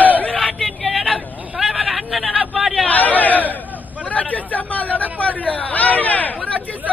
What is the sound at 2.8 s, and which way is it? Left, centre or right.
Chatter, left.